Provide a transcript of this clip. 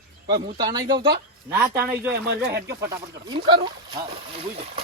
પણ હું તા નહીં દઉં તો? ના તાણે જો એમાં લ્યો, હેડજો ફટાફટ કરો. એમ કરું? હા, હુઈ જાઓ.